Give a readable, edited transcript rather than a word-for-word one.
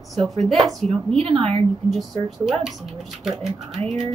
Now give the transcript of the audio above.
So for this, you don't need an iron. You can just search the web. So you would just put an iron.